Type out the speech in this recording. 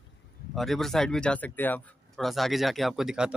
और river side भी जा सकते हैं आप, थोड़ा सा आगे जाके आपको दिखाता हूँ।